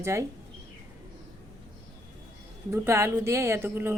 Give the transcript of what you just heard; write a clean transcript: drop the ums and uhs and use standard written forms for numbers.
যায়। দুটো আলু দিয়ে এতগুলো।